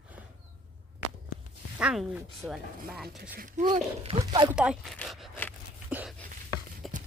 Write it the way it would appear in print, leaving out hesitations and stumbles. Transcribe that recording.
นั่งอยู่สวนหลังบ้านเฉยๆอุ้ยต่อยกูต่อย